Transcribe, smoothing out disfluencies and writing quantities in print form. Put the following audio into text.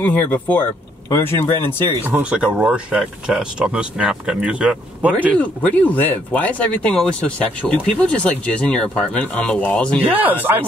Here before when we were shooting Brandon's series. It looks like a Rorschach test on this napkin. You see it? Where do you live? Why is everything always so sexual? Do people just like jizz in your apartment on the walls? And yes, I